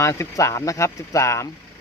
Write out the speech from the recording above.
13นะครับ13